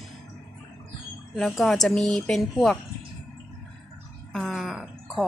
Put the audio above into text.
แล้วก็จะมีเป็นพวก ขอ